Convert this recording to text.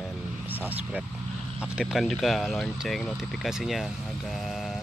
subscribe. Aktifkan juga lonceng notifikasinya agar